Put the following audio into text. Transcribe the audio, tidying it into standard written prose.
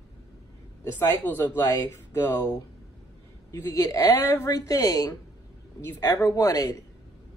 The cycles of life go, you could get everything you've ever wanted.